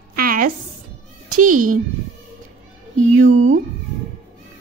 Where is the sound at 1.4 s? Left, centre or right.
Right.